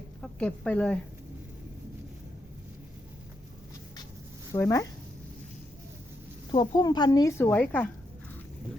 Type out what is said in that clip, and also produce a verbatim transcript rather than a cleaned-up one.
ก็เก็บไปเลย สวยไหม ถั่วพุ่มพันธุ์นี้สวยค่ะ